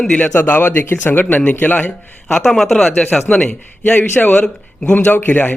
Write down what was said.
दिल्याचा दावा देखील संघटनांनी केला आहे. आता मात्र राज्य शासनाने या विषयावर घुमजाव केले आहे.